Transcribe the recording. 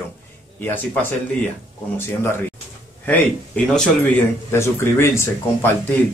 Y así pasé el día conociendo a Ricky. Hey, y no se olviden de suscribirse, compartir.